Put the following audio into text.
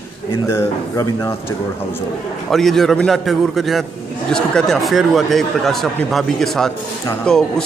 In the Rabindranath Tagore household. और ये जो रविन्द्रनाथ टैगोर का जो है, जिसको कहते हैं अफेयर हुआ था एक प्रकार से अपनी भाभी के साथ, तो।